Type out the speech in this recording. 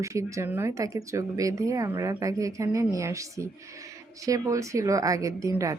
খুশির জন্যই তাকে চোখ বেঁধে আমরা তাকে এখানে নিয়ে আসছি। সে বলছিল আগের দিন রাত।